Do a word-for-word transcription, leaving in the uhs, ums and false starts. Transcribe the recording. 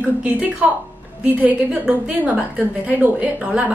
Cực kỳ thích họ. Vì thế cái việc đầu tiên mà bạn cần phải thay đổi ấy, đó là bạn.